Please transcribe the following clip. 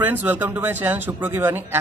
Friends, welcome to my channel Supro Ki Bani.